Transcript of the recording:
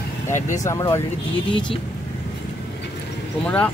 Address আমরা already দিয়ে দিয়েছি, তোমরা।